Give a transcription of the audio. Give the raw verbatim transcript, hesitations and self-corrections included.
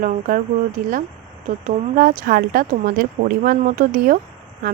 লঙ্কার গুঁড়ো দিলাম। তো তোমরা ঝালটা তোমাদের পরিমাণ মতো দিও।